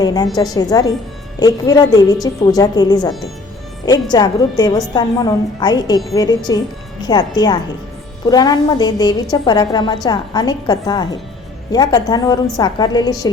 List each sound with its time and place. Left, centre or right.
0.0 s a woman's voice: centre